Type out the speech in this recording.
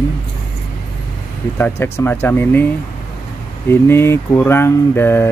Kita cek semacam ini. Ini kurang dari.